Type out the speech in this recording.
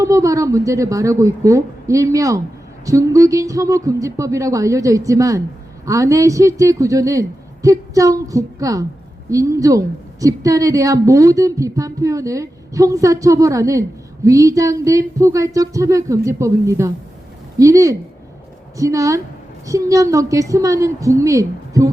혐오 발언 문제를 말하고 있고 일명 중국인 혐오금지법이라고 알려져 있지만 안의 실제 구조는 특정 국가, 인종, 집단에 대한 모든 비판 표현을 형사처벌하는 위장된 포괄적 차별금지법입니다. 이는 지난 10년 넘게 수많은 국민,